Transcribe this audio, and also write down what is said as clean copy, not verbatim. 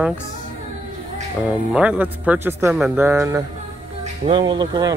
All right, let's purchase them and then we'll look around.